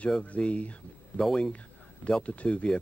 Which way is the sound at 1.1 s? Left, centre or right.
Centre.